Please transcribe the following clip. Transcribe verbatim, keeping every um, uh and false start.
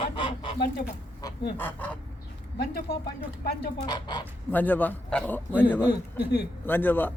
만져봐, 만져봐. 응. 만져봐, 봐, 이렇게 만져봐. 만져봐. 어, 만져봐. 응, 응. 만져봐.